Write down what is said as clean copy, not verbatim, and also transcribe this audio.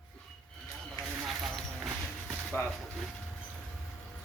Pa.